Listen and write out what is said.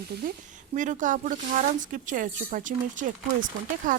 ఉంటుంది. మీరు అప్పుడు కారం స్కిప్ చేయొచ్చు, పచ్చిమిర్చి ఎక్కువ వేసుకుంటే కారం.